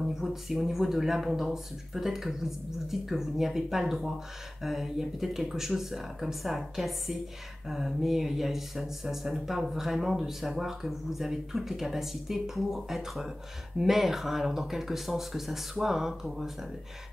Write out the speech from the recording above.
C'est au niveau de l'abondance. Peut-être que vous vous dites que vous n'y avez pas le droit. Il y a peut-être quelque chose comme ça à casser, mais ça nous parle vraiment de savoir que vous avez toutes les capacités pour être mère, hein. Alors dans quelque sens que ça soit, hein, pour ça,